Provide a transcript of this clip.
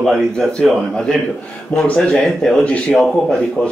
Globalizzazione, ma ad esempio molta gente oggi si occupa di cose.